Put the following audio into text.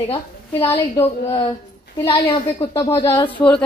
फ़िलहाल यहाँ पे कुत्ता बहुत ज़्यादा शोर कर।